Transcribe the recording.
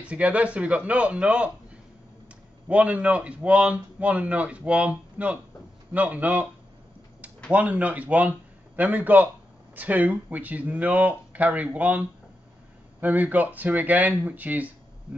Together, so we've got 0 and 0, 1 and 0 is 1, 1 and 0 is 1, 0, 0 and 0, 1 and 0 is 1. Then we've got 2, which is 0, carry 1. Then we've got 2 again, which is